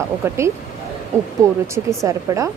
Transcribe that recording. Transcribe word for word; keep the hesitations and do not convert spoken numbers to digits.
ఒకటి, ఉప్పు రుచికి సరిపడా.